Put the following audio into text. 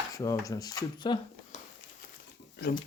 Trzeba wziąć szczypce, żeby